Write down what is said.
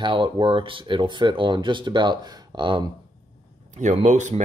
How it works. It'll fit on just about most